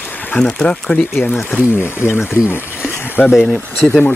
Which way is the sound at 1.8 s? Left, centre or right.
Left.